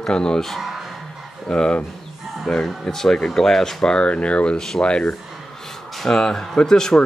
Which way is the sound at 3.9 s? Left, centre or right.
Left.